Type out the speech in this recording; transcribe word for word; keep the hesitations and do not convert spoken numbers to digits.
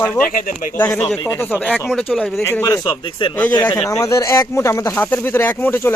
পারবো। দেখাই দেন ভাই, কত soft, এই দেখেন এই যে কত সব এক মুঠে চলে আসবে, দেখছেন? এই যে একবারে সফট, দেখছেন? মাত্র এই যে দেখেন, আমাদের এক মুঠে, আমাদের হাতের ভিতরে এক মুঠে চলে।